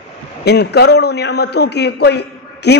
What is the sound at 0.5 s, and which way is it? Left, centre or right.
A man's voice, left.